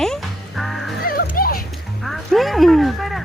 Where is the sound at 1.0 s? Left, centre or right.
Left.